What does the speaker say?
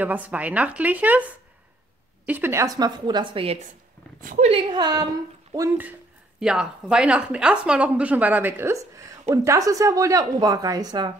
Was Weihnachtliches. Ich bin erstmal froh, dass wir jetzt Frühling haben und ja, Weihnachten erstmal noch ein bisschen weiter weg ist. Und das ist ja wohl der Oberreißer.